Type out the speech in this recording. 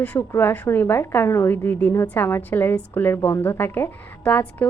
শুক্র আর শনিবার, কারণ ওই দুই দিন হচ্ছে আমার ছেলের স্কুলের বন্ধ থাকে। তো আজকেও।